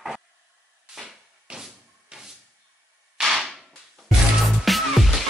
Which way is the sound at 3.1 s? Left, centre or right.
Centre.